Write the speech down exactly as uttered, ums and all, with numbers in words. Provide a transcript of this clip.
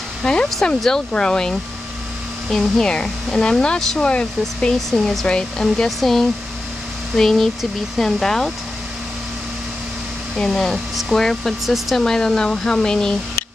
I have some dill growing in here, and I'm not sure if the spacing is right. I'm guessing they need to be thinned out in a square foot system. I don't know how many.